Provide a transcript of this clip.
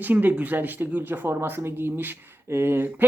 İçin de güzel, işte Gülce formasını giymiş.